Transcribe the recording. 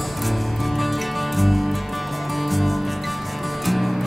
(no speech)